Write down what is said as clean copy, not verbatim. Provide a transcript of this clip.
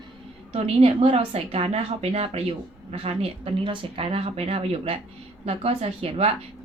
ตัวนี้เนี่ยเมื่อเราใส่กาหน้าเข้าไปหน้าประโยคนะคะเนี่ยตอนนี้เราใส่กาหน้าเข้าไปหน้าประโยคแล้ว แล้วก็จะเขียนว่า